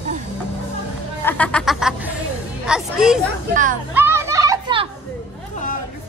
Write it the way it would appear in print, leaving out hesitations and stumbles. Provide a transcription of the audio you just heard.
Askies.